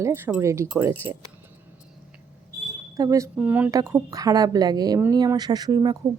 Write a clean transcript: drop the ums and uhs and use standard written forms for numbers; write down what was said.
সব রেডি করেছে। তবে মনটা খুব খারাপ লাগে। এমনি আমার শাশুড়ি মা খুব।